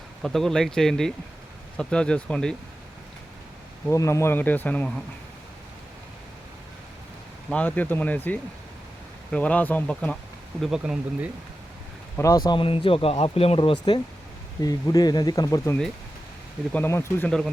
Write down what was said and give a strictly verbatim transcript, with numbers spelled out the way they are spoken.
ప్రతి ఒక్కరు లైక్ చేయండి, సబ్స్క్రైబ్ చేసుకోండి. ఓం నమో వెంకటేశాయ నమః. నాగతీర్థం అనేసి ఇక్కడ వరాహస్వామి పక్కన, గుడి పక్కన ఉంటుంది. వరాహస్వామి నుంచి ఒక హాఫ్ కిలోమీటర్ వస్తే ఈ గుడి అనేది కనపడుతుంది. ఇది కొంతమంది చూసి ఉంటారు.